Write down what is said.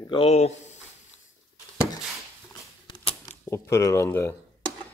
Go. We'll put it on the